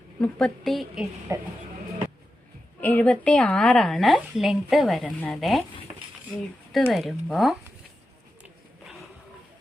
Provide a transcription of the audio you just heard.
38, 76 ആണ് ലെങ്ത്ത് വരുന്നത്. വിഡ്ത്ത് വരുമ്പോൾ